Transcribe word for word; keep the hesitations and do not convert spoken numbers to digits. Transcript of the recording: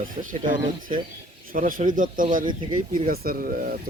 আছে, সেটা হলো হচ্ছে সরাসরি দত্তবাড়ি থেকেই পীরগাছার।